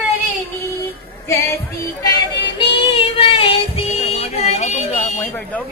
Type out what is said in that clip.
जैसी करनी वैसी भरनी।